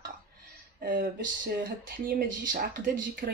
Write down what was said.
باش هاد التحلية ما تجيش عاقده، تجي.